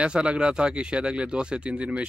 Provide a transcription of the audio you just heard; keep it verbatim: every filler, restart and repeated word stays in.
ऐसा लग रहा था कि शायद अगले दो से तीन दिन में।